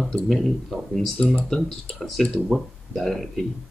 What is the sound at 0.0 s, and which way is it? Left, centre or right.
Speech, centre.